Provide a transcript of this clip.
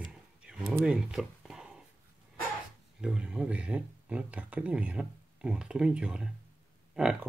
Mettiamolo dentro, dovremo avere una tacca di mira molto migliore. Ecco.